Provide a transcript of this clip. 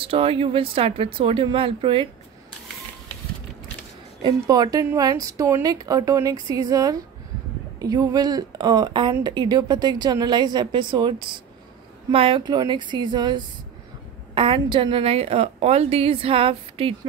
Store, you will start with sodium valproate. Important ones, tonic atonic seizure, you will and idiopathic generalized episodes, myoclonic seizures, and generalized, all these have treatment.